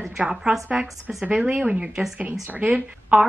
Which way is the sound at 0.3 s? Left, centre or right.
Centre.